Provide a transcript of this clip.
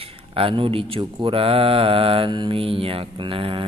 anu dicukuran minyakna.